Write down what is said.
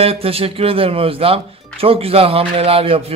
Teşekkür ederim Özlem. Çok güzel hamleler yapıyor.